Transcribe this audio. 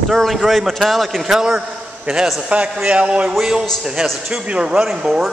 Sterling gray metallic in color. It has the factory alloy wheels. It has a tubular running board.